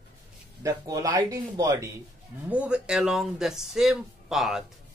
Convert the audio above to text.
The colliding body move along the same path.